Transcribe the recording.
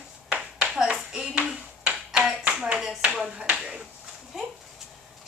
Plus 80x minus 100. Okay?